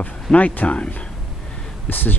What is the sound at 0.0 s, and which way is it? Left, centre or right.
Speech, left.